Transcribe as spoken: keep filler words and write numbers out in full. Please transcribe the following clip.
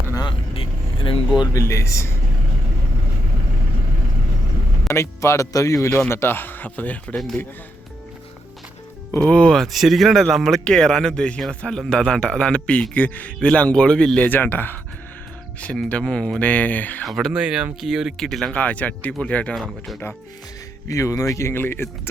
അങ്ങനെ ലങ്കോൾ വില്ലേജ്. അങ്ങനെ ഇപ്പം അടുത്ത വ്യൂവിൽ വന്നിട്ടാ. അപ്പോൾ ദേ ഇവിടെ ഉണ്ട്. ഓ, അത് ശരിക്കും നമ്മൾ കയറാൻ ഉദ്ദേശിക്കുന്ന സ്ഥലം എന്താ? അതാണ്, അതാണ് പീക്ക്. ഇത് ലങ്കോൾ വില്ലേജ് ആണ്ടാ. പക്ഷെ എന്റെ മോനെ, അവിടെ നിന്ന് കഴിഞ്ഞാൽ നമുക്ക് ഈ ഒരു കിടിലം കാഴ്ച അടിപൊളിയായിട്ട് കാണാൻ പറ്റും കേട്ടോ. വ്യൂ നോക്കി നിങ്ങൾ.